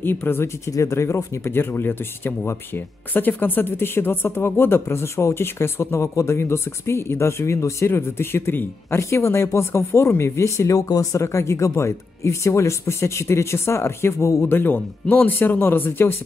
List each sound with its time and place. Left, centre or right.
0.0 s speech: left
0.7 s speech: left